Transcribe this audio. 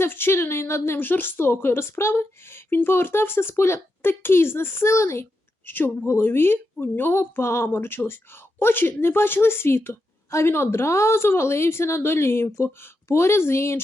Вчиненої над ним жорстокої розправи він повертався з поля такий знесилений, що в голові у нього паморочилось, очі не бачили світу, а він одразу валився на долівку поряд з іншими.